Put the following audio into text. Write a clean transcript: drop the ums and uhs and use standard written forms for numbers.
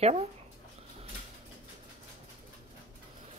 Camera.